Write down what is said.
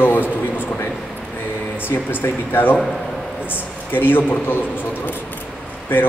Estuvimos con él, siempre está invitado, es querido por todos nosotros, pero